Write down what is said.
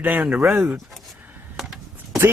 Down the road.